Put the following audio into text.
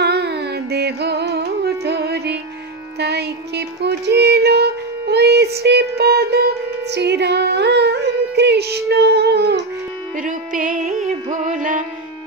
দেহ ধরি, তাই কি পুজিল ওই শ্রীপদ শ্রীরাম কৃষ্ণ রূপে ভোলা।